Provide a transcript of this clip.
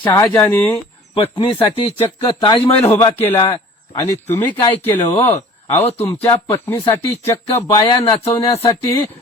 शहाजहानी पत्नीसाठी चक्क ताजमहल उभा केला आणि तुम्ही काय केलं हो? अहो, तुमच्या पत्नीसाठी चक्क बाया नाचवण्यासाठी.